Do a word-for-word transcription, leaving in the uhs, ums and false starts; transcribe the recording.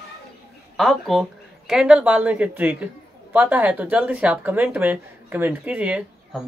आपको कैंडल बालने की ट्रिक पता है तो जल्दी से आप कमेंट में कमेंट कीजिए। हम।